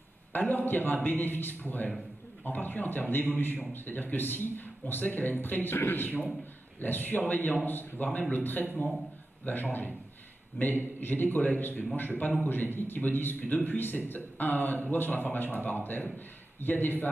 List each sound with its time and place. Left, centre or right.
0.3 s a sound: left
0.7 s speech: left
11.0 s speech: left